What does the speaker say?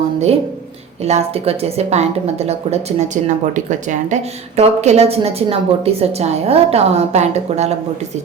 ఉంది. ఎలాస్టిక్ వచ్చేసి ప్యాంటు మధ్యలో కూడా చిన్న చిన్న బొటిక్ వచ్చాయి. అంటే టాప్కి ఎలా చిన్న చిన్న బొటీస్ వచ్చాయో ప్యాంటు కూడా అలా బొటీస్.